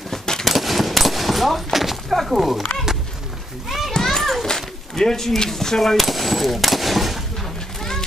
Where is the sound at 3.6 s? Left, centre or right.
Centre.